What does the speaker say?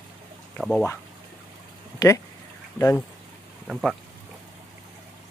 Kat bawah. Okey. Dan nampak.